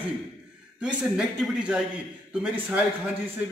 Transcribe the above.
तो इससे नेगेटिविटी जाएगी। तो मेरी साहिल खान जी से।